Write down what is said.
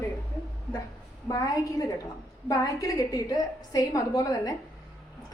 എടുത്ത് ഇതാ ബാക്കിൽ കെട്ടണം. ബാക്കിൽ കെട്ടിയിട്ട് സെയിം അതുപോലെ തന്നെ.